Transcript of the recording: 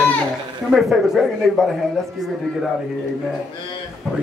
Amen. Do me a favor, grab your neighbor by the hand. Let's get ready to get out of here. Amen.